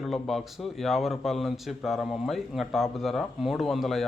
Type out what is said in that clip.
Box 50 రూపాయల నుంచి ప్రారంభమై ఇంకా టాప్ ధర 300.